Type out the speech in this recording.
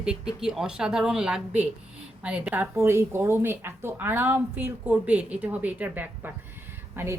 দেখতে কি অসাধারণ লাগবে, মানে তারপর এই গরমে এত আরাম ফিল করবেন। এটা হবে এটার ব্যাক পার্ট, মানে।